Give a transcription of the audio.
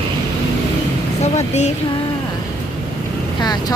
สวัสดีค่ะ ค่ะ